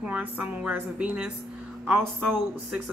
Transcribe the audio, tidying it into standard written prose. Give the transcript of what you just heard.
Sun, Moon, Rising, Venus. Also, 6